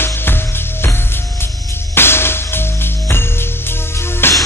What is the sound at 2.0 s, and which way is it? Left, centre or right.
Music, left.